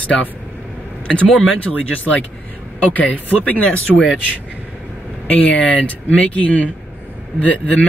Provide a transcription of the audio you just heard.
Stuff. It's more mentally just like, okay, flipping that switch and making the